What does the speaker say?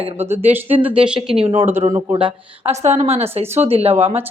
ಆಗಿರ್ಬೋದು, ದೇಶದಿಂದ ದೇಶಕ್ಕೆ ನೀವು ನೋಡಿದ್ರೂ ಕೂಡ ಆ ಸ್ಥಾನಮಾನ ಸಹಿಸೋದಿಲ್ಲ. ವಾಮಾಚಾರ.